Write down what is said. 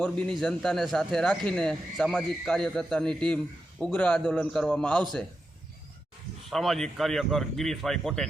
મોરબીની જનતાને સાથે રાખીને સામાજિક કાર્યકર્તાની ટીમ ઉગ્ર આંદોલન કરવામાં આવશે. સામાજિક કાર્યકર ગિરીશભાઈ કોટેચા.